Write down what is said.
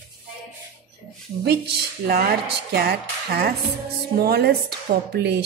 Which large cat has smallest population?